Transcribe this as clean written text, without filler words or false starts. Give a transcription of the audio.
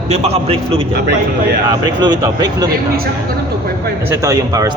Di baka brake fluid yan. Brake fluid, yeah. Ah, brake fluid to. Brake fluid to. Isa ko ganun, 255. Kasi ito yung power.